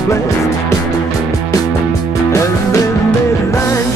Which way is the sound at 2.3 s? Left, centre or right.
Left.